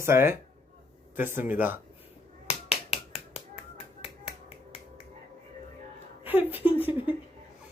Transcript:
살 됐습니다. Happy New.